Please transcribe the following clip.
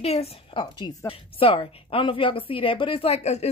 This, oh Jesus, sorry. I don't know if y'all can see that, but it's like